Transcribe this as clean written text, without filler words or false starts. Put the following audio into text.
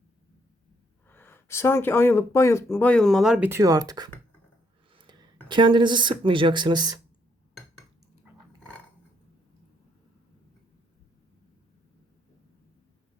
Sanki ayılıp bayılmalar bitiyor artık. Kendinizi sıkmayacaksınız.